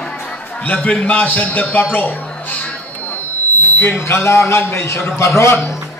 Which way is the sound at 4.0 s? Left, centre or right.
Left.